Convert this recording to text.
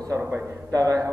روپۍ دغه.